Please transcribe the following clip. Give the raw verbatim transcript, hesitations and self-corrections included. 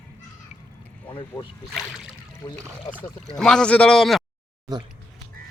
অনেক বসে ওই আস্তে আস্তে টেনে। মাছ আছে, দাঁড়াও আমি।